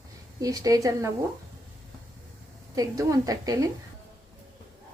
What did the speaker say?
ಈ ಸ್ಟೇಜಲ್ಲಿ ನಾವು ತೆಗೆದು ಒಂದು ತಟ್ಟೆಯಲ್ಲಿ.